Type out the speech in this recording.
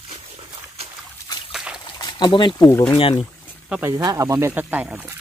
เอาบ่แม่นปูบ่บางอย่างนี่ ก็ไปสิถ้าเอาบ่แม่นตะไตเอา